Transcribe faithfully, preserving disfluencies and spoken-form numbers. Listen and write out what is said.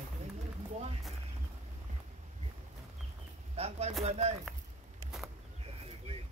Đang quay vườn đây.